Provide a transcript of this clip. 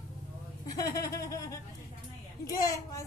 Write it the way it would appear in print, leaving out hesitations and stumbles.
Oh iya. Masih sana ya? Nggih, Mas.